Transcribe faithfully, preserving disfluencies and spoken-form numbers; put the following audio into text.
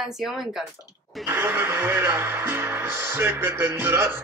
Canción me encantó. Yo me muera, sé que tendrás.